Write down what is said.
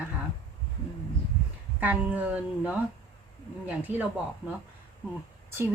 นะคะ การเงินเนาะ อย่างที่เราบอกเนาะ ชี